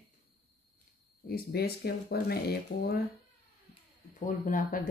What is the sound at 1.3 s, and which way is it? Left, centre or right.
Speech, left.